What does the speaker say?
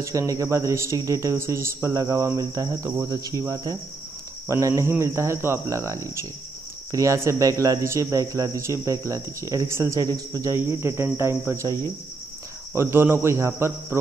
Search करने के बाद restrict data usage इस पर लगा हुआ मिलता है तो बहुत अच्छी बात है, वरना नहीं मिलता है तो आप लगा लीजिए। फिर यहाँ से बैक ला दीजिए, बैक ला दीजिए, बैक ला दीजिए। एडिक्शनल सेटिंग्स पर जाइए, date and time पर जाइए और दोनों को यहाँ पर।